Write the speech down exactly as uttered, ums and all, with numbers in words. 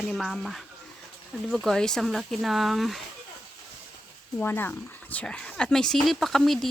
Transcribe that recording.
Ni Mama. Di ba guys, ang laki ng wanang. Char. At may sili pa kami dito.